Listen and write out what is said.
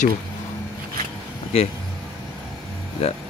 Okey. Sekejap.